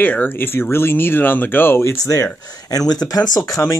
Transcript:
If you really need it on the go, it's there. And with the pencil coming